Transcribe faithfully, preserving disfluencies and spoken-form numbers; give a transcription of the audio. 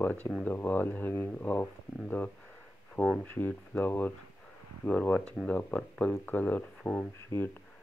Watching the wall hanging off the foam sheet flower. You are watching the purple color foam sheet.